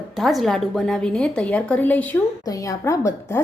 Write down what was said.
બધા જ લાડુ બનાવીને તૈયાર કરી લઈશું. તો અહીંયા આપણા બધા